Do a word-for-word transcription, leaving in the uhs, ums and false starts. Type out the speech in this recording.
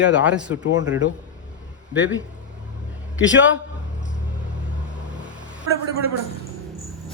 ಅದು R S two hundred baby. Kishore, ಬಿಡ ಬಿಡ ಬಿಡ ಬಿಡ.